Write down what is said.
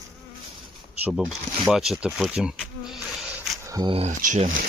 Щоб бачити потім, чи.